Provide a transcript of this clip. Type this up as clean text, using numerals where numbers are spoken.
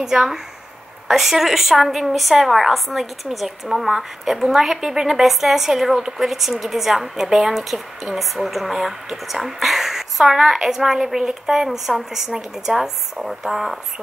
Aşırı üşendiğim bir şey var. Aslında gitmeyecektim ama bunlar hep birbirini besleyen şeyler oldukları için gideceğim. B12 iğnesi vurdurmaya gideceğim. Sonra Ecmel'le birlikte Nişantaşı'na gideceğiz. Orada su